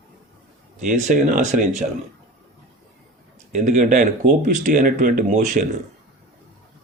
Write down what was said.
యేసయ్యను ఆశ్రయించాలి మనం. ఎందుకంటే ఆయన కోపిష్టి అయినటువంటి మోషేను.